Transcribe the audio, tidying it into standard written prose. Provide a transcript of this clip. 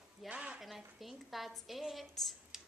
Yeah, and I think that's it.